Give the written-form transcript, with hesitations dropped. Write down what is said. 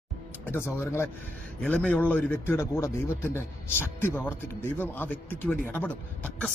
എന്റെ സഹോദരങ്ങളെ, എളിമയുള്ള ഒരു വ്യക്തിയുടെ കൂടെ ദൈവത്തിന്റെ ശക്തി പ്രവർത്തിക്കും. ദൈവം ആ വ്യക്തിക്ക് വേണ്ടി ഇടപെടും. തക്ക.